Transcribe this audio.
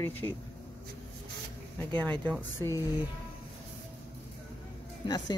Pretty cheap. Again, I don't see, not seeing.